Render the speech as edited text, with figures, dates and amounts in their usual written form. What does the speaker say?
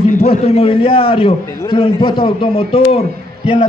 Impuesto inmobiliario, su impuesto automotor, tiene la